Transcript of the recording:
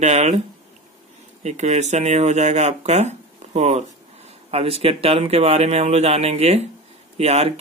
Equation ये हो जाएगा आपका 4। अब इसके टर्म के बारे में हम लोग जानेंगे कि आर।